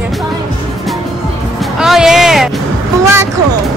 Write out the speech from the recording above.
Oh yeah. Black hole.